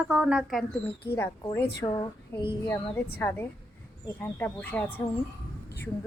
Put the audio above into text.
কও না কেন, তুমি কি রাগ করেছো? এই আমাদের ছাদে এখানটা বসে আছে উনি, সুন্দর।